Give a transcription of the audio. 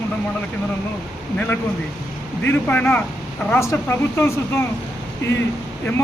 మండల కేంద్రంలో నెలకొంది. దీనిపైన రాష్ట్ర ప్రభుత్వం సుతం ఈ